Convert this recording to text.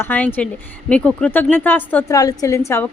సహాయం చేయండి. మీకు కృతజ్ఞతా స్తోత్రాలు చెల్లించే.